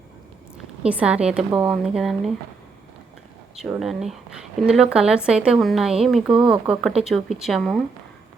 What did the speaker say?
ఈ శారీ అయితే బాగుంది కదండి, చూడండి. ఇందులో కలర్స్ అయితే ఉన్నాయి, మీకు ఒక్కొక్కటి చూపించాము.